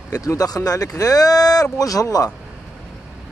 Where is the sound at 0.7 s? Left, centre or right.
Left.